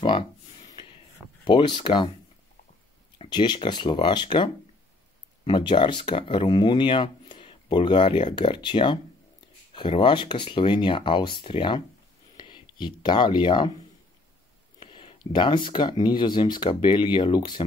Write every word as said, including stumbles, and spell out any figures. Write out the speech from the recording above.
Poljska, Češka, Slovaška, Madžarska, Romunija, Bolgarija, Grčija, Hrvaška, Slovenija, Avstrija, Italija, Danska, Nizozemska, Belgija, Luksemburg.